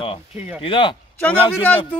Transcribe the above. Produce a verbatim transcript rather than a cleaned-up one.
ठीक है। ठीक ऐ। चंगा फिर अस।